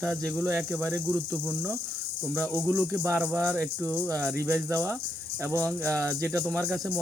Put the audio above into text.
যেগুলো একেবারে গুরুত্বপূর্ণ, তোমরা ওগুলোকে বারবার একটু রিভাইজ দেওয়া এবং যেটা তোমার কাছে।